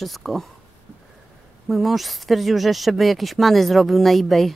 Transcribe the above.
Wszystko. Mój mąż stwierdził, że jeszcze by jakieś many zrobił na eBay.